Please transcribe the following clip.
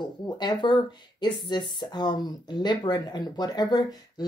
Whoever is this Libran and whatever